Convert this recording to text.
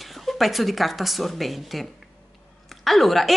Un pezzo di carta assorbente. Allora, e